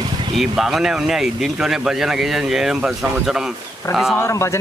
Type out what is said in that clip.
ఈ బాగానే ఉన్నాయి. దీంట్లోనే భజన గిజన చేయడం ప్రతి సంవత్సరం. ప్రతి సంవత్సరం భజన.